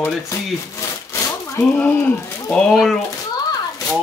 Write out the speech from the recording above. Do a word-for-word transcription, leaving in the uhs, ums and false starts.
Let's see. Oh my God. Oh, no.